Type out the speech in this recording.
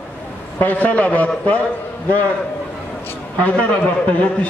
Faysalabad'da ve Haydarabad'da.